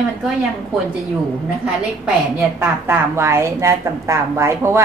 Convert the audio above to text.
มันก็ยังควรจะอยู่นะคะ เลข8เนี่ยตามไว้นะตามไว้เพราะว่า